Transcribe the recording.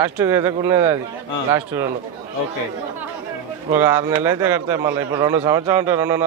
Last ఎదుర్కొనేది అది last రెండు. Okay. ఒక 6 నెలలు అయితే కడతాయి. మళ్ళీ ఇప్పుడు 2 సంవత్సరాలు ఉంటే 2.5.